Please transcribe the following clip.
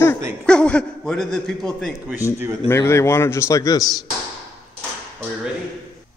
Think? What do the people think we should do with it? Maybe they want it just like this. Are we ready?